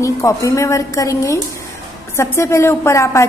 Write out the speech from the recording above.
Copy में work करेंगे। सबसे पहले ऊपर आप आ